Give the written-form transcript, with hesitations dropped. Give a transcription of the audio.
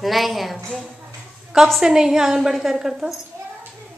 नहीं है अभी। कब से नहीं है आंगनबाड़ी कार्यकर्ता?